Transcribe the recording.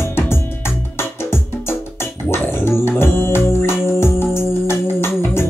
When love.